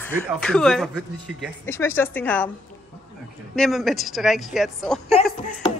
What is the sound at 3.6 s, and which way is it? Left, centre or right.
Speech, centre.